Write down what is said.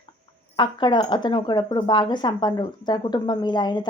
అక్కడ అతను ఒకప్పుడు బాగా సంపన్నుడు. తన కుటుంబం ఇలా అయిన.